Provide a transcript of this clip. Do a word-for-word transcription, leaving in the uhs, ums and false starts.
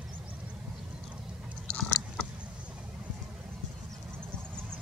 (no speech)